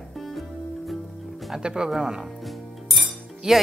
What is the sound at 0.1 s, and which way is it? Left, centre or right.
Music, centre.